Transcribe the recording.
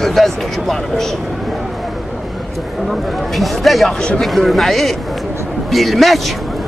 Gözəl tükü varmış. Pisdə yaxşını görməyi bilmək.